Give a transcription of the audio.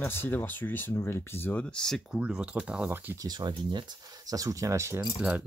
Merci d'avoir suivi ce nouvel épisode. C'est cool de votre part d'avoir cliqué sur la vignette. Ça soutient la chaîne.